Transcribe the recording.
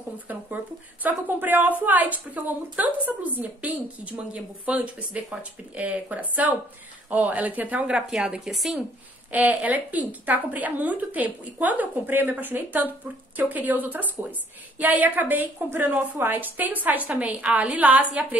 Como fica no corpo. Só que eu comprei a off-white, porque eu amo tanto essa blusinha pink, de manguinha bufante, com esse decote coração. Ó, ela tem até um grapeado aqui assim. Ela é pink, tá? Comprei há muito tempo. E quando eu comprei, eu me apaixonei tanto porque eu queria as outras cores. E aí, acabei comprando off-white. Tem no site também a lilás e a preta.